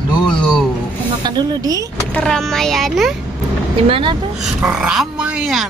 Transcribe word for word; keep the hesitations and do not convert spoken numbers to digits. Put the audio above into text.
Dulu. Kita makan dulu di Ramayana. Di mana tuh? Ramayana.